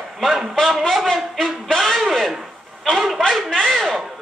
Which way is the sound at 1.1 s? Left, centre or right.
Centre.